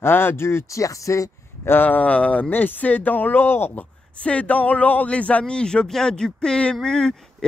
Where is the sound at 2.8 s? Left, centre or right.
Left.